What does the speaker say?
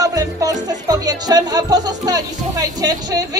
Problem w Polsce z powietrzem, a pozostali, słuchajcie, czy wy